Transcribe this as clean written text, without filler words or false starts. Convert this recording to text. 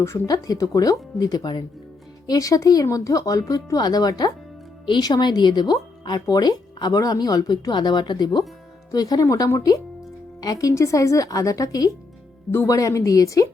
রসুনটা থেতো করেও দিতে পারেন। এর সাথেই এর মধ্যে অল্প একটু আদা বাটা এই সময় দিয়ে দেব, আর পরে আবারও আমি অল্প একটু আদা বাটা দেব। তো এখানে মোটামুটি 1 ইঞ্চি সাইজের আদাটাকেই দুবারে আমি দিয়েছি।